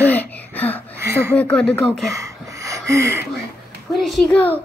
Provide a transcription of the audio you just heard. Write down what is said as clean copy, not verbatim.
So we're going to go get her. Where did she go?